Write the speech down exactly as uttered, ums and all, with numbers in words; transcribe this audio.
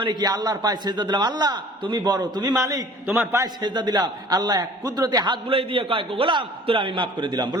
মানে কি? আল্লাহর পায়ে সেজদা দিলাম, আল্লাহ তুমি বড়, তুমি মালিক, তোমার পায়ে সেজদা দিলাম। আল্লাহ এক কুদরতি হাত বুলাই দিয়ে কয়, গোলাম তোরা আমি মাফ করে দিলাম।